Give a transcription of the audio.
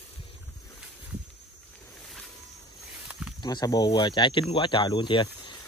Nó sa bô trái chín quá trời luôn chị ơi.